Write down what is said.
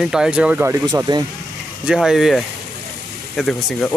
Tight जगह पर गाड़ी घुसाते हैं। ये हाईवे है, ये देखो सिंगल।